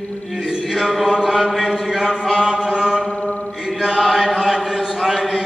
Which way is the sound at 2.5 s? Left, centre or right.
Centre.